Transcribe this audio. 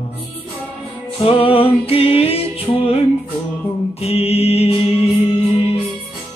曾给春风听。